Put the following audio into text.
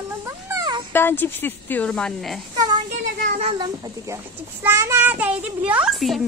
Alalım mı? Ben cips istiyorum anne. Tamam, gel hadi alalım. Hadi gel. Cipsler neredeydi biliyor musun?